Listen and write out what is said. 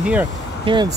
Here in